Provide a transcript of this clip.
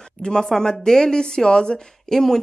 De uma forma deliciosa e muito